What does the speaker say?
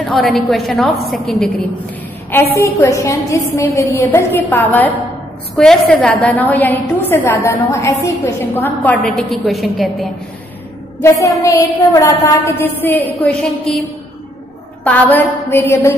और an equation of second degree. ऐसी equation जिसमें वेरिएबल की पावर स्क्वायर से ज्यादा ना हो, यानी 2 से ज्यादा ना हो, ऐसी इक्वेशन को हम क्वाड्रेटिक इक्वेशन कहते हैं। जैसे हमने 8 में पढ़ा था कि जिस इक्वेशन की पावर वेरिएबल